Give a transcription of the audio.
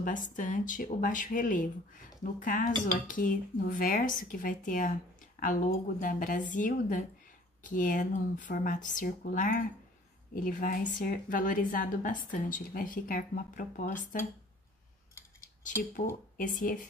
Bastante o baixo relevo. No caso aqui no verso, que vai ter a logo da Brasilda, que é num formato circular, ele vai ser valorizado bastante, ele vai ficar com uma proposta tipo esse